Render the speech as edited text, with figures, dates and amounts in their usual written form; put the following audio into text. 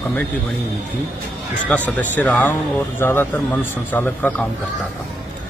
Committee बनी हुई थी उसका सदस्य रहा हूँ और ज़्यादातर मंच संचालक का काम करता था।